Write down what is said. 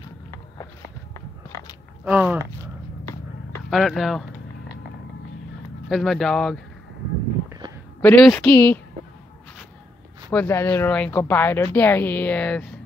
I don't know. There's my dog. Badowski! What's that little ankle biter? There he is.